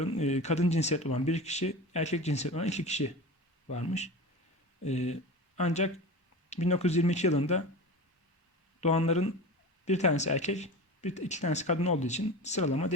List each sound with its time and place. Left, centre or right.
0.0 s speech: centre
8.8 s speech: centre